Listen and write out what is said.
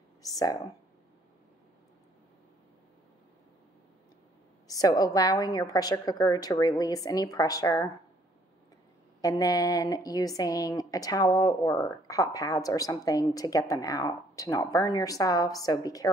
So allowing your pressure cooker to release any pressure, and then using a towel or hot pads or something to get them out to not burn yourself. So be careful.